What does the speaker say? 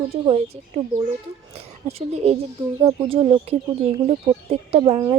পুজো হয়েছে একটু বলো তো। আসলে এই যে দুর্গা পুজো, লক্ষ্মী পুজো, এগুলো প্রত্যেকটা বাঙালি।